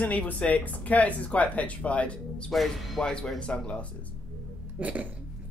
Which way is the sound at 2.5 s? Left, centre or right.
Centre.